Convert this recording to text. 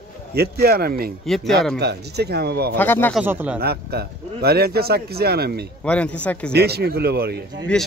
7,5 ming. 7,5 ming. Naqqa, jicha kami bor. Faqat naqqa sotiladi. Naqqa. Variantga 8,5 ming. Variantga 8,5. 5 ming puli borga. 5.